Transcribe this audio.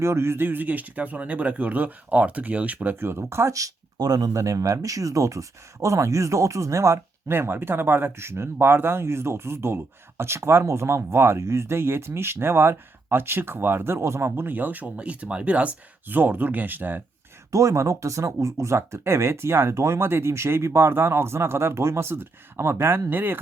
%100'ü geçtikten sonra ne bırakıyordu? Artık yağış bırakıyordu. Bu kaç oranında nem vermiş? %30. O zaman %30 ne var? Nem var. Bir tane bardak düşünün. Bardağın %30'u dolu. Açık var mı? O zaman var. %70 ne var? Açık vardır. O zaman bunun yağış olma ihtimali biraz zordur gençler. Doyma noktasına uzaktır. Evet, yani doyma dediğim şey bir bardağın ağzına kadar doymasıdır. Ama ben nereye